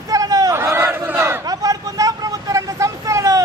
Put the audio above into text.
కాపాడుకుందాం ప్రభుత్వ రంగ సంస్థలను.